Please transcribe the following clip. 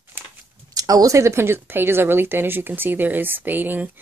I will say the pages are really thin. As you can see, there is fading.